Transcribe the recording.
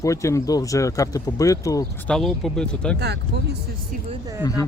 Потім до вже карти побиту, сталого побиту, так? Так, повністю всі види на